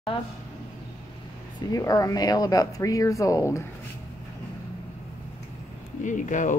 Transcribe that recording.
So you are a male about 3 years old. Here you go.